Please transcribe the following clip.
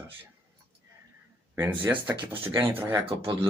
Więc jest takie postrzeganie trochę jako.